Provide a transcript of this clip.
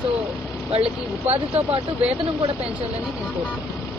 So వాళ్ళకి ఉపాధితో పాటు వేతనం కూడా పెంచాలని నేను కోరుకుంటున్నాను.